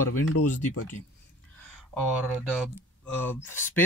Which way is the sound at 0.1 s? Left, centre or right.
Left.